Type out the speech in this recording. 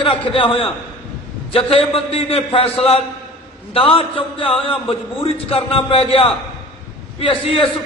رکھدیاں ہویاں جتھے بندی نے فیصلہ نہ چاہندیاں ہویاں مجبوری چ کرنا پے گیا وی اسیں اس۔